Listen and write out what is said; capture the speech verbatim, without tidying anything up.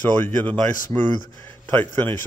So you get a nice, smooth, tight finish.